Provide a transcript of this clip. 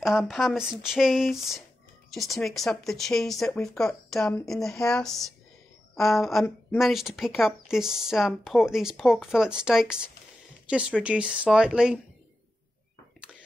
Parmesan cheese, just to mix up the cheese that we've got in the house. I managed to pick up this these pork fillet steaks, just reduced slightly.